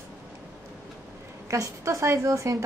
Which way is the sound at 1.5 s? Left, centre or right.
Right.